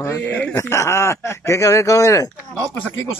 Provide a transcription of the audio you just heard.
Sí. ¿Qué, Gabriel, cómo viene? No, pues aquí.